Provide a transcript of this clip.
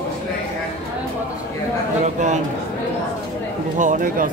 Erokom bupha onek.